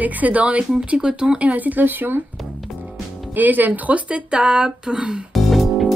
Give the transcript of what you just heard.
L'excédent avec mon petit coton et ma petite lotion. Et j'aime trop cette étape.